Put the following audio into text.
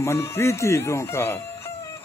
मनफी चीज़ों का।